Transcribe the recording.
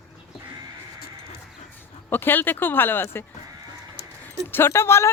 ও খেলতে খুব ভালোবাসে। ছোট বল।